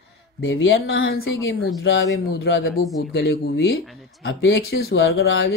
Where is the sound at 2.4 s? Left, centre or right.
Left.